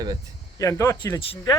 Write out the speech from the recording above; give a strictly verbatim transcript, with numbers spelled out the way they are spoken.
Evet. Yani dört yıl içinde.